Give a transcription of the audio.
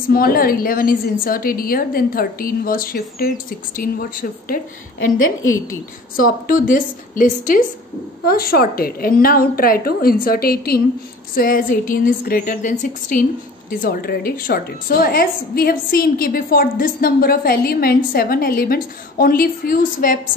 Smaller, 11 is inserted here, then 13 was shifted, 16 was shifted, and then 18. So up to this list is sorted. And now try to insert 18. So as 18 is greater than 16, it is already sorted. So as we have seen ki for this number of elements, 7 elements, only few swaps.